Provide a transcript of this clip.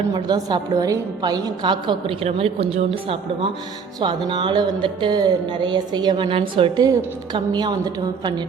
மட்டும் தான் சாப்பிடுவார். என் பையன் காக்கா குறிக்கிற மாதிரி கொஞ்சோண்டு சாப்பிடுவான். ஸோ அதனால் வந்துட்டு நிறைய செய்ய வேணான்னு சொல்லிட்டு கம்மியாக வந்துட்டு பண்ணிட்டோம்.